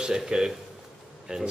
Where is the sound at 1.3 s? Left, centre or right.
Right.